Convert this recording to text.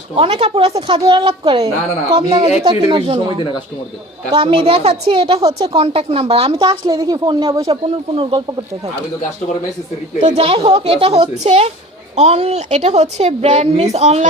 অনেক কাপড় আছে খাজুর আলাপ করে না না না, আমি এক কম দামে জুতা কেনার জন্য। মিনিটের বেশি সময় দিই না কাস্টমারদের। তো আমি দেখাচ্ছি, এটা হচ্ছে কন্ট্যাক্ট নাম্বার। আমি তো আসলে দেখি ফোন নিয়ে বসে পুনর পুনর গল্প করতে থাকি। আমি তো customer message reply. তো যাই হোক, এটা হচ্ছে brand miss online.